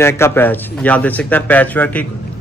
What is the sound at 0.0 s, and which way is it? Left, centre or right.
Speech, centre.